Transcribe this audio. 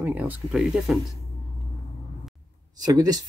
Something else completely different. So with this